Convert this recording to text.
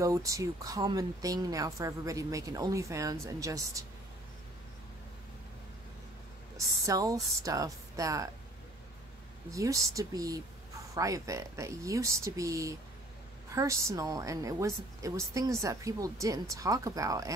Go-to common thing now for everybody to make an OnlyFans and just sell stuff that used to be private, that used to be personal, and it was things that people didn't talk about.